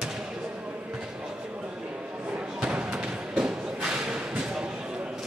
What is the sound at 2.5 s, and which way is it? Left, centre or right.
Thump, centre.